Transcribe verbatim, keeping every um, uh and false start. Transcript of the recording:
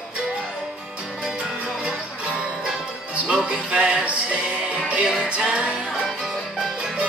Smoking fast and killing time.